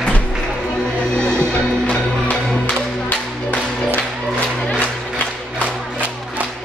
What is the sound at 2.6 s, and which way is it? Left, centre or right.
Music, left.